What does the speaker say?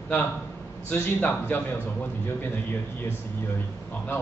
那执行档比较没有什么问题，就变成一个 EXE 而已。好，那。